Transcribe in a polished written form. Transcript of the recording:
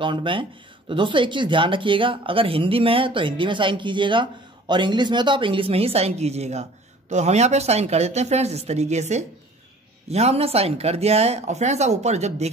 Account में है। तो दोस्तों एक चीज़ ध्यान रखिएगा, अगर हिंदी में है तो हिंदी में साइन कीजिएगा और इंग्लिश में है तो आप इंग्लिश में ही साइन कीजिएगा। तो हम यहाँ पे साइन कर देते हैं फ्रेंड्स इस तरीके से। यहाँ हमने साइन कर दिया है। और फ्रेंड्स आप ऊपर जब देख